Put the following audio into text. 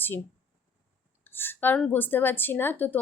কারণ বুঝতে পারছি না। তো।